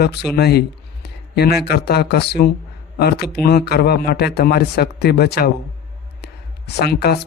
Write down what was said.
વેડફશો નહીં. એના કરતાં કશું અર્થપૂર્ણ કરવા માટે તમારી શક્તિ બચાવો. શંકાસ્પદ.